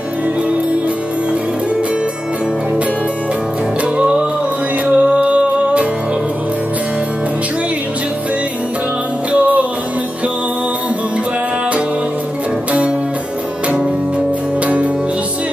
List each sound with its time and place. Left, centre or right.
4.0 s music: right
9.3 s music: right